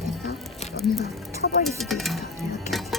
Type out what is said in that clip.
해서 뭔가 쳐버릴 수도 있어. 이렇게.